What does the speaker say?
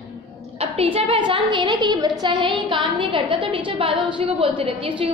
अब टीचर पहचान गई ना कि ये बच्चा है, ये काम नहीं करता, तो टीचर बार बार उसी को बोलती रहती है, उसी को।